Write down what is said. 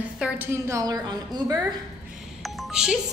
$13 on Uber. She's